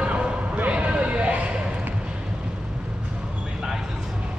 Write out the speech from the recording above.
没那么远。每打一次。